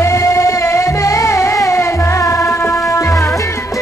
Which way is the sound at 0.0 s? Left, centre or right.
Left.